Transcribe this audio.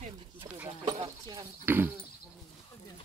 Un petit peu, là, partir un petit peu.